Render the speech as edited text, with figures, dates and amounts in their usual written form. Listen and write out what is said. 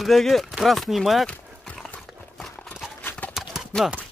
Жердеги Красный Маяк. Мына.